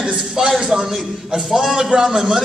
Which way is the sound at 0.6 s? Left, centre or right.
Centre.